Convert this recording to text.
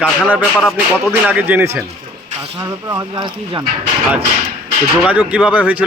কারখানার ব্যাপার আপনি কতদিন আগে জেনেছেন? কারখানার ব্যাপারে অনেক আগে থেকেই জানা। আচ্ছা, তো যোগাযোগ কিভাবে হয়েছিল?